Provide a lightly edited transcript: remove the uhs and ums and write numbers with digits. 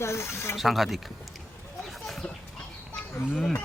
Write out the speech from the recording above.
সাংঘাতিক।